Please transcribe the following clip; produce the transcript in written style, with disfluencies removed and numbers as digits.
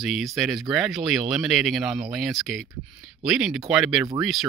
Disease that is gradually eliminating it on the landscape, leading to quite a bit of research.